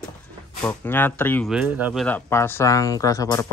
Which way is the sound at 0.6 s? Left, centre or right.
Centre.